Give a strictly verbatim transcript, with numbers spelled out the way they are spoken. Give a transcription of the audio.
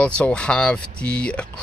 Also have the